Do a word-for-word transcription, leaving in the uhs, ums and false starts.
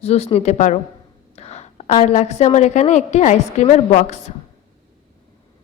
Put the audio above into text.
Juice নিতে পারো। আর লাগছে আমার এখানে একটি আইসক্রিমের বক্স।